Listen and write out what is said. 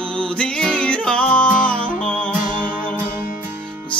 It on.